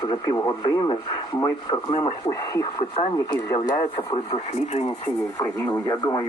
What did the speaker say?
За півгодини ми торкнемось усіх питань, які з'являються при дослідженні цієї притчі. Ну, я думаю.